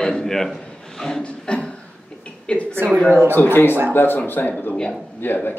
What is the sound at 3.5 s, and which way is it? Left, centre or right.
Speech, left.